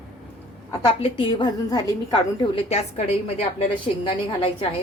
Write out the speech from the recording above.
आता आपले तीळ भाजून झाले, मी काढून ठेवले. त्याच कढईमध्ये आपल्याला शेंगदाणे घालायचे आहे.